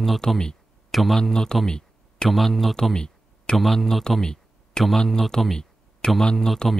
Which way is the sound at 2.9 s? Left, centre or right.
Centre.